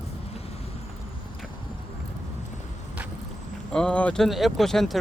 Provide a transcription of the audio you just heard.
저는 앱코센터.